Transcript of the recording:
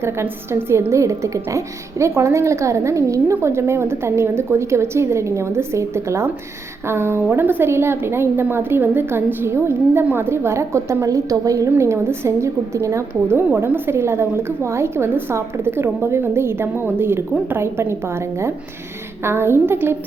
Consistency வந்து எடுத்துக்கிட்டேன். இதே குழந்தைங்களுக்காக இருந்தால் நீங்கள் இன்னும் கொஞ்சமே வந்து தண்ணி வந்து கொதிக்க வச்சு இதில் நீங்கள் வந்து சேர்த்துக்கலாம். உடம்பு சரியில்லை அப்படின்னா இந்த மாதிரி வந்து கஞ்சியும் இந்த மாதிரி வர கொத்தமல்லி துவையிலும் நீங்கள் வந்து செஞ்சு கொடுத்தீங்கன்னா போதும். உடம்பு சரியில்லாதவங்களுக்கு வாய்க்கு வந்து சாப்பிட்றதுக்கு ரொம்பவே வந்து இதமாக வந்து இருக்கும். ட்ரை பண்ணி பாருங்கள். இந்த கிளிப்.